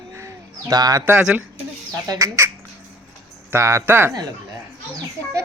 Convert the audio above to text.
தாத்தா சொல்லு. தாத்தா சொல்லு. தாத்தா. நல்ல பிள்ளை.